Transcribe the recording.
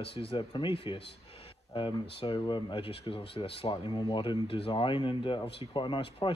Versus their Prometheus. Just because obviously they're slightly more modern design and obviously quite a nice price.